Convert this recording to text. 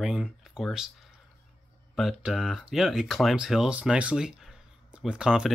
Rain, of course. But yeah, it climbs hills nicely with confidence.